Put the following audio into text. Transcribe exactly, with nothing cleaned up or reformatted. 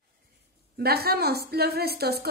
Bajamos los restos.